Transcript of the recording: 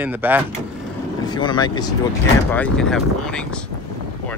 In the back, and if you want to make this into a camper, you can have awnings or